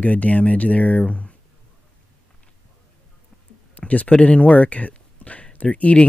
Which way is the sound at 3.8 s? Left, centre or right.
Left.